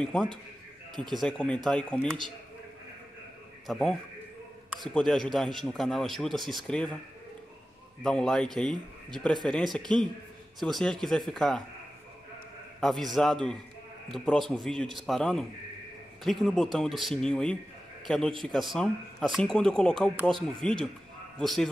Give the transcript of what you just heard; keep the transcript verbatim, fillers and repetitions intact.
Enquanto, quem quiser comentar aí, comente, tá bom? Se puder ajudar a gente no canal, ajuda, se inscreva, dá um like aí. De preferência, quem, se você já quiser ficar avisado do próximo vídeo disparando, clique no botão do sininho aí, que é a notificação. Assim, quando eu colocar o próximo vídeo, vocês